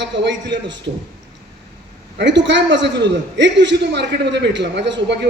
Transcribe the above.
कवायतीला नसतो आणि तो काय माझा विरोधात. एक दिवशी तो मार्केटमध्ये भेटला. माझ्या सौभाग्य.